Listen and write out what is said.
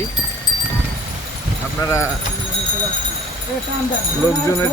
আপনারা লোকজনের।